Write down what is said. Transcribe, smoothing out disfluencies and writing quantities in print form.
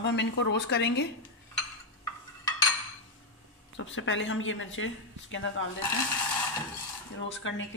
अब हम इनको रोस्ट करेंगे। सबसे पहले हम ये मिर्चें इसके अंदर डाल देते हैं रोस्ट करने के।